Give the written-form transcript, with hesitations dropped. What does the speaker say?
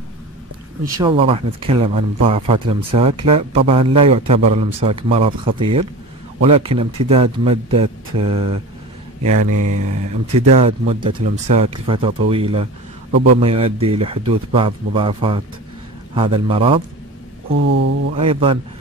إن شاء الله راح نتكلم عن مضاعفات الإمساك. لا طبعا لا يعتبر الإمساك مرض خطير، ولكن امتداد مدة الإمساك لفترة طويلة ربما يؤدي لحدوث بعض مضاعفات هذا المرض. وأيضا.